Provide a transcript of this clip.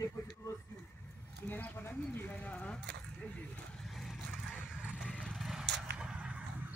Depois você falou assim, que nem na milha, né? Beleza.